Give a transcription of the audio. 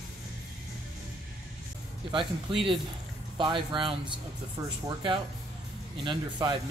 If I completed 5 rounds of the first workout in under 5